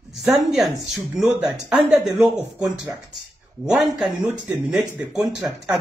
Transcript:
Zambians should know that under the law of contract, one cannot terminate the contract.